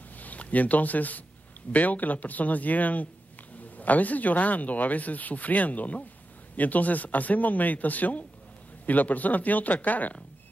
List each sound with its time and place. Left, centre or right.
0.2 s speech: left